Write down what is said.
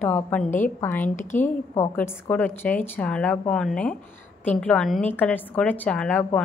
Top అండి. పాయింట్కి pockets కూడా వచ్చాయి, చాలా బాగున్నాయి. దీంట్లో అన్ని కలర్స్ కూడా చాలా బాగున్నాయి.